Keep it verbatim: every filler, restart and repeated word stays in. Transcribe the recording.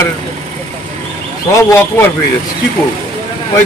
সব ওয়াকওভার পেয়ে যাচ্ছে, কী করবো?